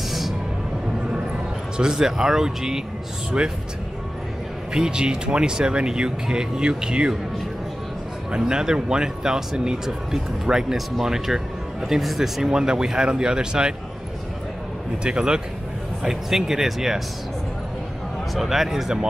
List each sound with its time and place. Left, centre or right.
1.8 s speech: centre
4.7 s speech: centre
8.3 s speech: centre
15.0 s speech: centre
16.0 s speech: centre
18.3 s speech: centre